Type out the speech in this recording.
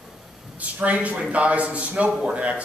Strangely dies in snowboard accident.